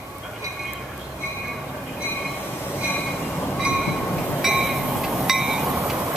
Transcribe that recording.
Metro commuters, your attention please.